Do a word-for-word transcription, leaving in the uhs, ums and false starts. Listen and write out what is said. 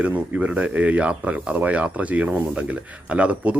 ഇവരുടെ ഏ, യാത്രകൾ, അഥവാ യാത്ര ചെയ്യണമെന്നുണ്ടെങ്കിൽ. അല്ലാതെ പൊതു.